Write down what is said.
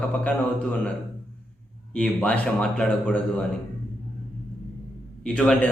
పక్క నవ్వుతూ ఉన్నారు, ఈ భాష మాట్లాడకూడదు అని. ఇటువంటి.